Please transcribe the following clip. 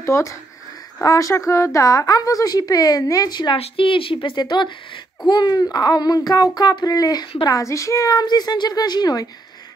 Tot. Așa că da, am văzut și pe net și la știri și peste tot cum mâncau caprele braze și am zis să încercăm și noi.